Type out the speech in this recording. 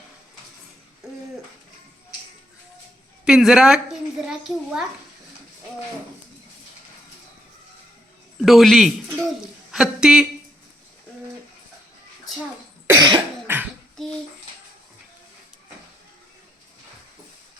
पिंजरा. पिंजरा किंवा ढोली. ढोली. हत्ती. छाप हत्ती.